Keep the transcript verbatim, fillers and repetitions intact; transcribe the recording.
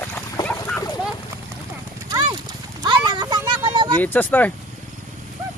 Ay! Ay, nabasa na ako lawa. Gitsa star.